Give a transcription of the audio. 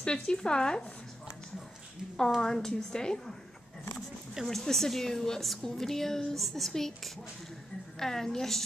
55 on Tuesday, and we're supposed to do school videos this week. And yesterday.